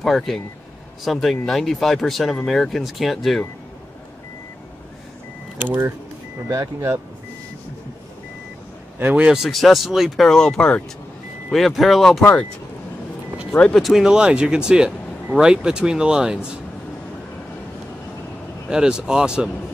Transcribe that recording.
Parking, something 95% of Americans can't do. And we're backing up. And we have successfully parallel parked. We have parallel parked. Right between the lines, you can see it. Right between the lines. That is awesome.